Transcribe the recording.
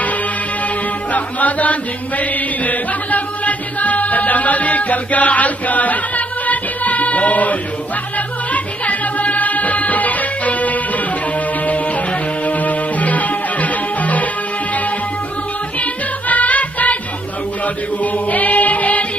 Raxmadan dhigmayne dhadhamadii kalgacalkay hooyo. Lagula dhigo.